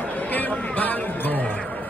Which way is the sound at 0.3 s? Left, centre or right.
Left.